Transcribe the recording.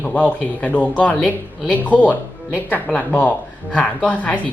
ผมว่าโอเค กระโดงก็เล็กเล็กโคตร เล็กจากประหลัดบอก หางก็คล้ายๆสี